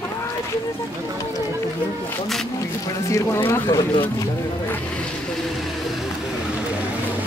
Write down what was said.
Bueno, sí,